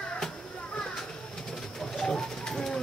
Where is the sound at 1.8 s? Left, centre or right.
Centre.